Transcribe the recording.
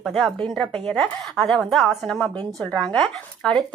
அப்படின்ற பெயரை அதை வந்து ஆசனம் அப்படின்னு சொல்கிறாங்க. அடுத்து.